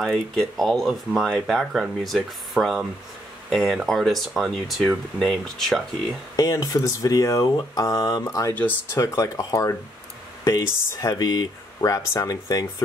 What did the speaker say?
I get all of my background music from an artist on YouTube named Chuckie. And for this video, I just took like a hard bass heavy rap sounding thing,